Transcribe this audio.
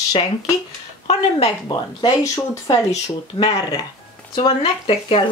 Senki, hanem megvan. Le is út, fel is út, merre. Szóval nektek kell,